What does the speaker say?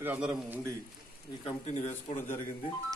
అందరం ఉండి ఈ కమిటీని వేసుకోవడం జరిగింది.